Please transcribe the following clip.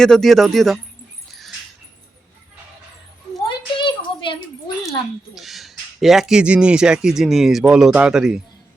দিয়ে দাও, দিয়ে দাও, দিয়ে দাও। ওইটাই হবে, আমি বললাম তো। একই জিনিস, একই জিনিস, বলো তাড়াতাড়ি।